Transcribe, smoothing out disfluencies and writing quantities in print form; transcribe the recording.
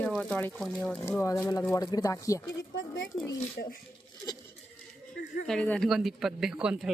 ತೊಳಿಕೊಂಡು ಬಿಡು, ಅದಾದ್ಮೇಲೆ ಅದು ಒಡಗಿಡ್ದು ಹಾಕಿಯ. ಸರಿ, ನನಗೊಂದು 20 ಬೇಕು ಅಂತ.